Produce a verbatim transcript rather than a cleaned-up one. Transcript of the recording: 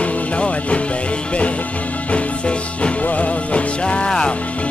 Knowing you, baby, since you was a child.